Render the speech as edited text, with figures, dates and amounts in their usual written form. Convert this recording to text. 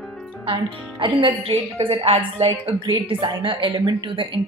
And I think that's great because it adds like a great designer element to the